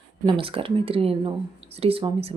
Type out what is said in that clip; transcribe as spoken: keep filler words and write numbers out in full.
नमस्कार मैत्रिणींनो, श्री स्वामी.